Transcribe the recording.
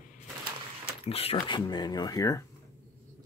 Instruction manual here.